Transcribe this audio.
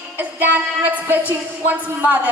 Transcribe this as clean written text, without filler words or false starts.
Is than respecting one's mother.